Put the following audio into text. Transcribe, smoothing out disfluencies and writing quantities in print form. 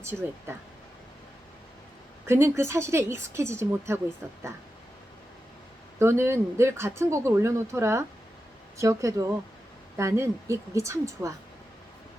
지루했다. 그는 그 사실에 익숙해지지 못하고 있었다. 너는 늘 같은 곡을 올려놓더라. 기억해둬. 나는 이 곡이 참 좋아.